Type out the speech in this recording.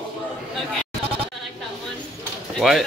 Okay, I like that one. What?